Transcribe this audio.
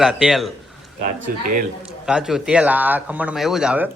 તેલ. કાચું તેલ. કાચું તેલ. આ ખમણમાં એવું જ આવે.